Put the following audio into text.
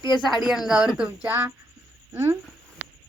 ते साडी अंगावर तुमच्या, हं?